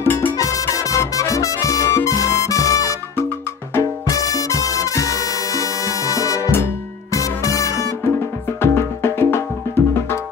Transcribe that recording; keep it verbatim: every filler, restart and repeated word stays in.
(no speech)